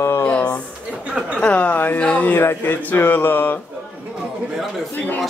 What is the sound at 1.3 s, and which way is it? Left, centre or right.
Speech, left.